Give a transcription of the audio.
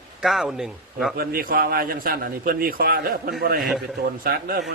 91 เนาะ เพิ่นวิเคราะห์ว่าจังซั่นอันนี้เพิ่นวิเคราะห์เด้อเพิ่นบ่ได้ให้ไปตนซักเด้อ